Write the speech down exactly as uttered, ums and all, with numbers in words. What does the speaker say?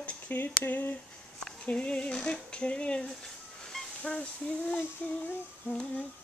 Kitty, kitty cat. I see the kitty cat.